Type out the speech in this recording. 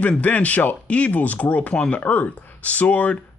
Even then shall evils grow upon the earth, sword,